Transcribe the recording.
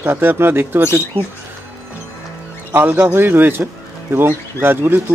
তাতে আপনারা দেখতে পাচ্ছেন খুব আলগা হয়েই রয়েছে এবং গাছগুলি।